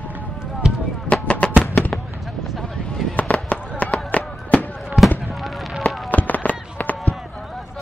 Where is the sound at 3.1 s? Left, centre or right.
Centre.